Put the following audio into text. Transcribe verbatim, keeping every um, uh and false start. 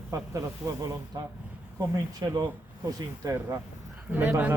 Fatta la tua volontà, come in cielo così in terra. Chleba.